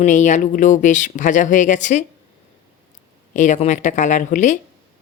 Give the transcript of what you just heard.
এই আলুগুলোও বেশ ভাজা হয়ে গেছে। এইরকম একটা কালার হলে।